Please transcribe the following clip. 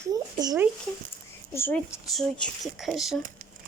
Жуйки, жуйки, жучки, кажу.